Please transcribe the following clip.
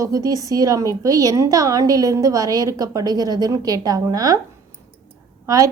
தொகுதி சீரமைப்பு எந்த ஆண்டிலிருந்து வரையறுக்கப்படுகிறதுன்னு கேட்டாங்கன்னா.